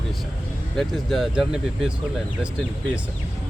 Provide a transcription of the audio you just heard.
Let his journey be peaceful and rest in peace.